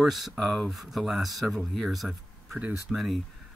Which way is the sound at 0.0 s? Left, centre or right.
Centre.